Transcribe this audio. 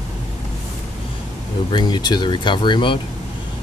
It will bring you to the recovery mode.